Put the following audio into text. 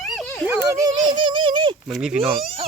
นี่นี่นี่นี่นี่นี่ มึงนี่พี่น้อง